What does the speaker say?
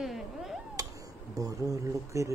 বড় লোকের।